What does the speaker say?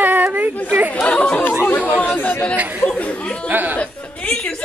Väike.